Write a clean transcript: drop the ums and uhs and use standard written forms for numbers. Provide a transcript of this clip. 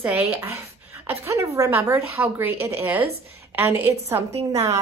Say I've kind of remembered how great it is, and it's something that